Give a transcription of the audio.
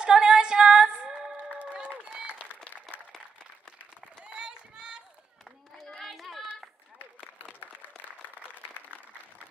しくお願いします。